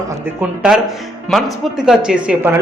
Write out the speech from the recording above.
అందుకుంటారు. మనస్ఫూర్తిగా చేసే పనులు.